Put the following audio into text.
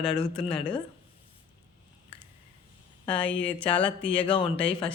అడుగుతున్నాడు. ఇవి చాలా తీయగా ఉంటాయి. ఫస్ట్.